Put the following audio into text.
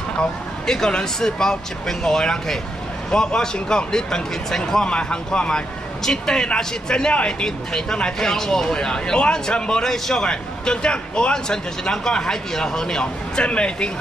好，一个人4包，一边5个人客。我先讲，你长期煎看觅，烘看觅，一块若是煎了会甜，提转来退钱。蚵仔城无咧俗的，重点蚵仔城就是人讲海底的和牛，煎袂甜。